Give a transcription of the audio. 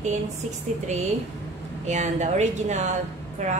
1963. Ayan, the original.